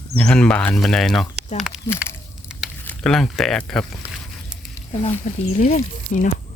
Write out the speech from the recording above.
ยังทันบานปานใดเนาะ จ้ะ กำลังแตกครับ กำลังพอดีเลยนี่เนาะ